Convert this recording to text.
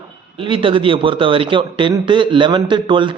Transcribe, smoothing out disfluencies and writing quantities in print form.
கல்வி தகுதியை பொறுத்த வரைக்கும் 10th, 11th, 12th.